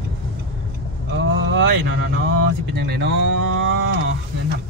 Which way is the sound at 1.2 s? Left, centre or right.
Right.